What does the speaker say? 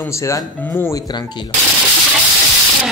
Un sedán muy tranquilo.